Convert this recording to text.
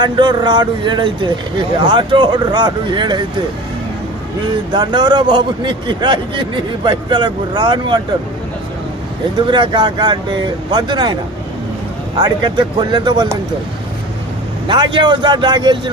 బండోడు రాడు ఏడైతే, ఆటోడు రాడు ఏడైతే, నీ దండవరా బాబు, నీ కిరాయికి నీ పైసలకు రాను అంటారు. ఎందుకురా కాక అంటే పద్దునాయన ఆడికైతే కొల్లెంత బలించారు. నాకే వస్తా నాగేసి.